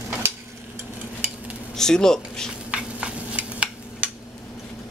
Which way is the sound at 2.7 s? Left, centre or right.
Centre.